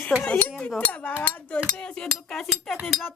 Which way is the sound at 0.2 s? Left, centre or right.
Centre.